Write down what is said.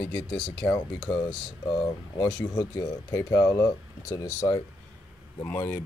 Get this account because once you hook your PayPal up to this site, the money will